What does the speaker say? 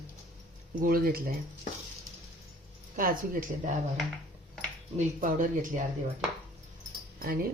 गूळ घेतला आहे, काजू घेतले 10-12, मिल्क पावडर घेतली अर्धी वाटी आणि.